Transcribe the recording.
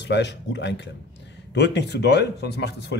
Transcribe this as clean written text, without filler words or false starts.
Fleisch gut einklemmen. Drückt nicht zu doll, sonst macht es vor.